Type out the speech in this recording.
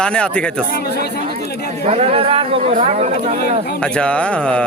ধানে হাতি খাইতেছে। আচ্ছা।